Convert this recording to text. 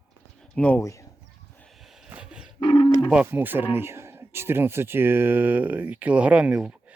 Новий. Бак мусорний 14 кілограмів.